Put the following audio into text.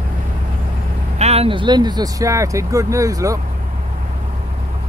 And as Linda just shouted, good news, look.